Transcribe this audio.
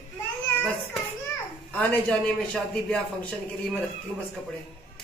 बस आने जाने में, शादी ब्याह फंक्शन के लिए मैं रखती हूँ बस कपड़े।